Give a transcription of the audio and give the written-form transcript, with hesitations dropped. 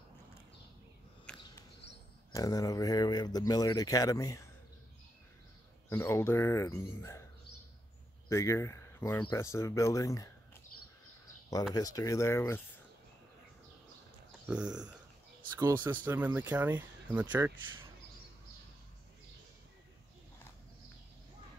And then over here we have the Millard Academy, an older and bigger, more impressive building. A lot of history there with the school system in the county and the church.